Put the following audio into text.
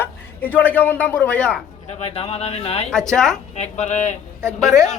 এই জোড়া কেমন দাম পড়বে ভাইয়া? এটা ভাই দামাদামি নাই। আচ্ছা। একবারে। একবারে?